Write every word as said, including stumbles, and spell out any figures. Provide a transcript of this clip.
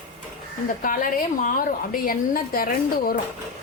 இந்த கலரே மாறும், அப்படியே எண்ணெய் திரண்டு வரும்.